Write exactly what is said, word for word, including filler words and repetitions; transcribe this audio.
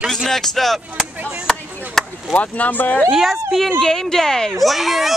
Who's next up? What number? E S P N Game Day. What are your